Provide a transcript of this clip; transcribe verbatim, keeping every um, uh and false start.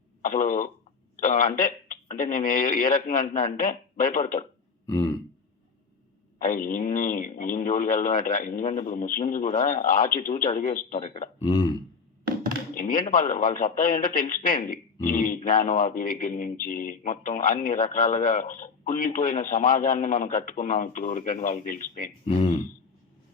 అసలు ఆ, అంటే అంటే నేను ఏ ఏ రకంగా అంటున్నా అంటే భయపడతారు. ఉమ్, అయ్యి ఇన్ని ఈయన జోలికి వెళ్ళడం ఎట్రా? ఎందుకంటే ఇప్పుడు ముస్లిమ్స్ కూడా ఆచితూచి అడిగేస్తున్నారు ఇక్కడ. ఉమ్, ఎందుకంటే వాళ్ళ వాళ్ళ సత్తా ఏంటో తెలిసిపోయింది. ఈ జ్ఞానవాపి దగ్గర నుంచి మొత్తం అన్ని రకాలుగా కుళ్ళిపోయిన సమాజాన్ని మనం కట్టుకున్నాం ఇప్పుడు వరకు అని వాళ్ళకి తెలిసిపోయింది. ఉమ్.